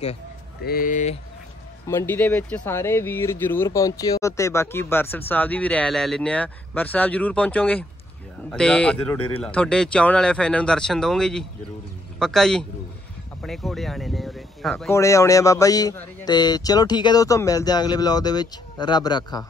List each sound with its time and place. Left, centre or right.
0.7 s speech: left
1.9 s speech: centre